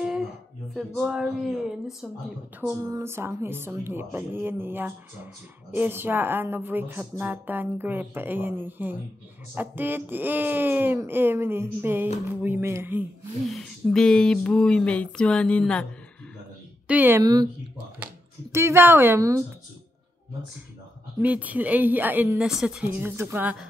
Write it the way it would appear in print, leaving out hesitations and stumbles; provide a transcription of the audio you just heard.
February ni 23 2024 a ni a, Asia an a vawikhatna atan grape a ei a ni hei. A tui a ti em em a ni, bei bui mai a hei, bei bui mai chuanin a tui em, tui vau em, mi thil ei hi a en nasa thei lutuk a.